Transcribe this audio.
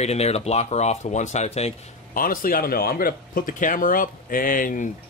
In there to block her off to one side of the tank. Honestly, I don't know. I'm going to put the camera up and